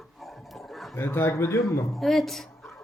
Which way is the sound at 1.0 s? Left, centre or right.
Left.